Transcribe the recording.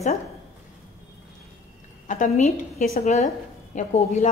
आता मीठ हे सगळं या कोबीला.